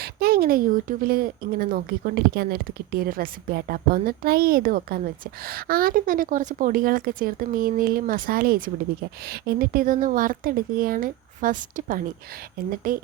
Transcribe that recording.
ഞാൻ ഇങ്ങനെ യൂട്യൂബിൽ ഇങ്ങനെ നോക്കിക്കൊണ്ടിരിക്കാൻ നേരത്ത് കിട്ടിയൊരു റെസിപ്പി ആട്ടോ. അപ്പോൾ ഒന്ന് ട്രൈ ചെയ്ത് നോക്കാമെന്ന് വെച്ച് ആദ്യം തന്നെ കുറച്ച് പൊടികളൊക്കെ ചേർത്ത് മീനിൽ മസാല തേച്ച് പിടിപ്പിക്കുക. എന്നിട്ട് ഇതൊന്ന് വറുത്തെടുക്കുകയാണ് ഫസ്റ്റ് പണി. എന്നിട്ട്.